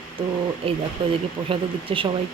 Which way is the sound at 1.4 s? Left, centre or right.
Centre.